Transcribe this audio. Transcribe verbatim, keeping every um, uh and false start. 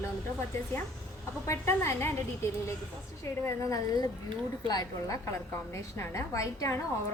വന്നിട്ട് പർച്ചേസ് ചെയ്യാം. അപ്പോൾ പെട്ടെന്ന് തന്നെ അതിന്റെ ഡീറ്റെയിലിംഗിലേക്ക്. ഫസ്റ്റ് ഷെയ്ഡ് വരുന്നത് നല്ല ബ്യൂട്ടിഫുൾ ആയിട്ടുള്ള കളർ കോമ്പിനേഷൻ ആണ്. വൈറ്റ് ആണ്. ഓവർ.